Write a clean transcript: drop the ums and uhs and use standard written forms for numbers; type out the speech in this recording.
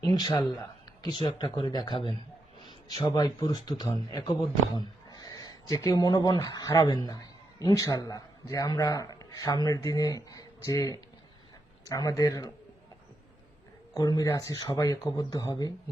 ইনশাল্লাহ কিছু একটা করে দেখাবেন। সবাই প্রস্তুত হন, একবদ্ধ হন, যে কেউ মনোবল হারাবেন না। ইনশাল্লাহ যে আমরা সামনের দিনে যে আমাদের কর্মীরা আছে সবাই একবদ্ধ হবে।